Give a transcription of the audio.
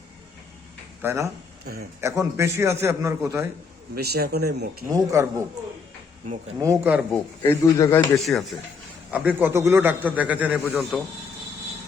তাই না? হ্যাঁ। এখন বেশি আছে আপনার কোথায়? বেশি এখন এই মুখে। মুখ আর বুক। মুখ। মুখ আর বুক, এই দুই জায়গায় বেশি আছে। আপনি কতগুলো ডাক্তার দেখাচ্ছেন এ পর্যন্ত?